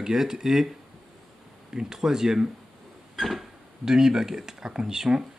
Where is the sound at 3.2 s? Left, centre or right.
Centre.